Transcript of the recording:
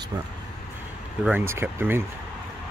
But the rain's kept them in.